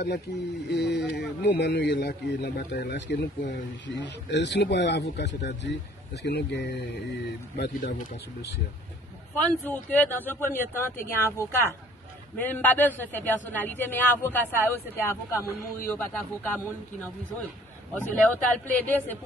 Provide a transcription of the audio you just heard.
Nan ki moman nou ye la ki nan batay la, èske nou pran jij, èske nou pran avoka, sètadi èske nou gen batri davoka sou dosye a? Fò n di w ke dans un premier temps te gen avoka. Men m pa bezwen fè pèsonalite, men avoka sa yo se te avoka moun mouri yo, pa t avoka moun ki nan prizon yo. Paske lè yo t al plede se pou.